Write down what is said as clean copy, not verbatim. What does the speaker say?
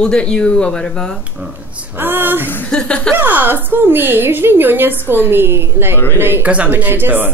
Scolded you or whatever? Yeah, scold me. Usually Nyonya scold me. Like Oh, really? Because I'm the cuter one.